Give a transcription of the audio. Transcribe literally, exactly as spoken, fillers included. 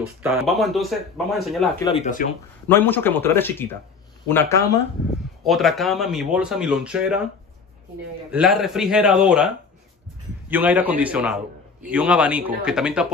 Vamos entonces, vamos a enseñarles aquí la habitación. No hay mucho que mostrar, es chiquita. Una cama, otra cama, mi bolsa, mi lonchera, la refrigeradora y un aire acondicionado. Y un abanico que también está.